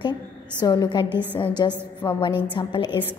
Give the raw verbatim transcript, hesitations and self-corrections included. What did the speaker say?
Okay, so look at this, uh, just for one example, S.